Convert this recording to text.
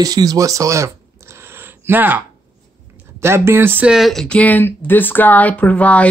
Issues whatsoever. Now, that being said, again, this guy provides